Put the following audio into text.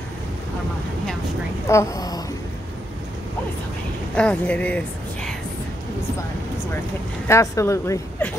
Out of my hamstring. Oh. But it's okay. Oh, yeah, it is. Yes. It was fun. It was worth it. Absolutely.